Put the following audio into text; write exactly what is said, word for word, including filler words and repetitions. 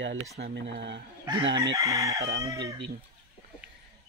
Materyales namin na ginamit ng nakaraang breeding.